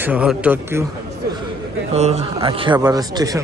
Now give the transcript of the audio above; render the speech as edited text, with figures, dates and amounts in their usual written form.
শহর টোকিও ওর Akihabara station.